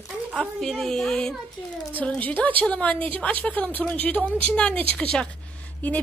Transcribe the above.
Aferin. Turuncuyu da açalım anneciğim. Aç bakalım turuncuyu da, onun içinden ne çıkacak? Yine.